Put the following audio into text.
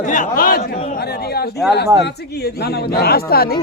রাস্তা নেই।